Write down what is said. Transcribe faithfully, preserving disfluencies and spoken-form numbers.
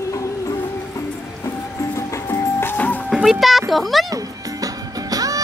Pita tuh men.